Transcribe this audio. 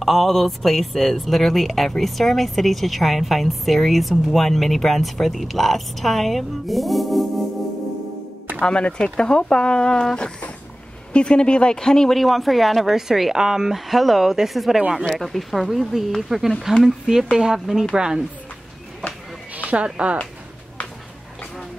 All those places. Literally every store in my city to try and find Series 1 Mini Brands for the last time. I'm gonna take the whole box. He's gonna be like, honey, what do you want for your anniversary? Hello, this is what I want, Rick. But before we leave, we're gonna come and see if they have Mini Brands. Shut up.